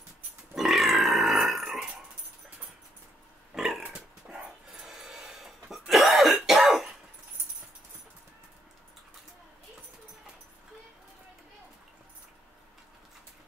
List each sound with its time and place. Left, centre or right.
0.6 s burping: centre
3.5 s a sound: centre
3.8 s dog: centre